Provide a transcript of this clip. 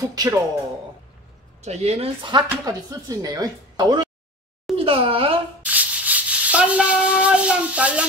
9kg. 자, 얘는 4kg까지 쓸 수 있네요. 자, 오늘 입니다. 딸랑딸랑.